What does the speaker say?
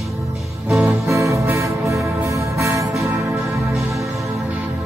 (no speech)